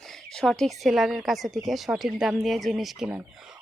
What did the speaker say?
সঠিক সেলারের কাছে থেকে সঠিক দাম দিয়ে জিনিস কিনুন।